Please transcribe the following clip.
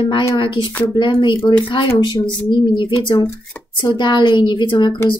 Mają jakieś problemy i borykają się z nimi, nie wiedzą co dalej, nie wiedzą jak rozwiązać.